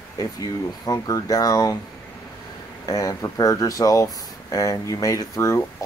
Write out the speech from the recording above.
If you hunkered down and prepared yourself and you made it through.